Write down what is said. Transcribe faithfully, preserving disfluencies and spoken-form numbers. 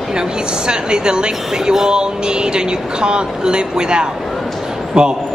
You know, he's certainly the link that you all need and you can't live without. Well,